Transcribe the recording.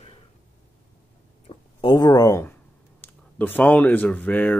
Overall, the phone is a very,